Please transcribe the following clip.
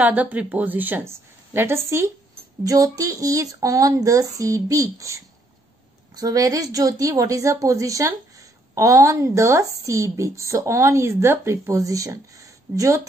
Are the prepositions. Let us see. Jyoti is on the sea beach. So where is Jyoti? What is her position? On the sea beach. So on is the preposition. Jyoti